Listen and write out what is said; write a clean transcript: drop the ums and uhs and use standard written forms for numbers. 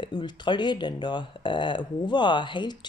Ultralyden, da, hun var heilt.